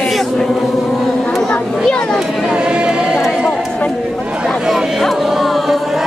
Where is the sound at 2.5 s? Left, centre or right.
Right.